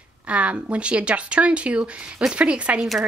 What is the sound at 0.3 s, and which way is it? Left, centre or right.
A woman's voice, right.